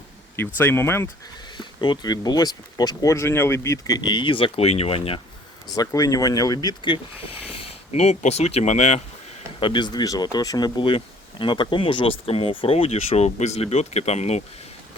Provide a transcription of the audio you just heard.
І в цей момент от відбулось пошкодження лебідки і її заклинювання. Заклинювання лебідки, ну, по суті, мене обездвижило. Тому що ми були на такому жорсткому офроуді, що без лебедки там, ну,